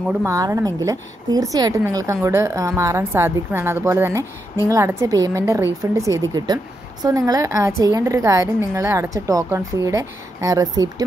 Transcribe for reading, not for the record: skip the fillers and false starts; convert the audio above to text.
അങ്ങോട്ട് മാറണമെങ്കിൽ തീർച്ചയായിട്ടും നിങ്ങൾക്ക് അങ്ങോട്ട് മാറാൻ സാധിക്കുന്നതാണ്. അതുപോലെ തന്നെ നിങ്ങൾ അടച്ച പേയ്മെൻറ്റ് റീഫണ്ട് ചെയ്ത് കിട്ടും. സോ നിങ്ങൾ ചെയ്യേണ്ട ഒരു കാര്യം, നിങ്ങൾ അടച്ച ടോക്കൺ ഫീയുടെ റെസിപ്റ്റും.